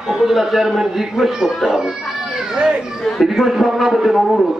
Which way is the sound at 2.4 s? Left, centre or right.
Centre.